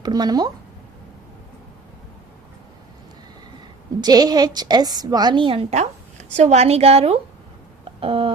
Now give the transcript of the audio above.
ఇప్పుడు మనము JHS వాణి అంట. సో వాణి గారు.